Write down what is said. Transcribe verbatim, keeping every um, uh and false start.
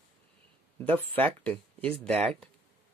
The fact is that.